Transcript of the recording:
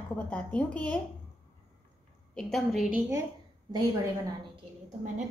आपको बताती हूँ कि ये एकदम रेडी है दही बड़े बनाने के लिए। तो मैंने